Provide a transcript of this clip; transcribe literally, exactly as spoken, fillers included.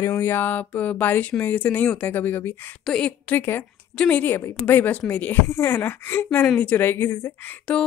रहे हो या आप बारिश में जैसे नहीं होते हैं कभी कभी, तो एक ट्रिक है जो मेरी है भाई, भाई बस मेरी है है ना, मैंने नहीं चुराई किसी से। तो।